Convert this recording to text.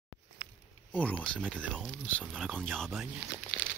Bonjour, c'est Macadéban, nous sommes dans la Grande Garabagne.